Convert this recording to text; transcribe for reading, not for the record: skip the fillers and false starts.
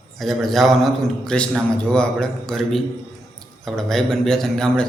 આજે આપણે જવાનું હતું ને કૃષ્ણામાં જોવા આપણે ગરબી. આપણા ભાઈબંધ બે ત્રણ ગામડે.